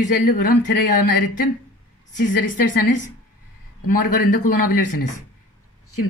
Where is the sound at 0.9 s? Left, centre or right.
Left.